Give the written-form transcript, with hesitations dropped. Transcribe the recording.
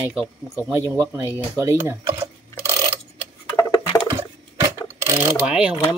Hai cục máy Trung Quốc này có lý nè. Này không phải.